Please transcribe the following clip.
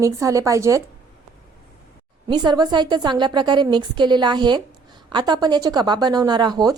Mix झाले पाहिजेत. मी सर्व साहित्य चांगल्या प्रकारे मिक्स केलेलं आहे. आता आपण याचे कबाब बनवणार आहोत.